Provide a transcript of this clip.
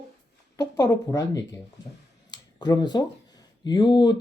똑바로 보라는 얘기예요. 그죠? 그러면서 이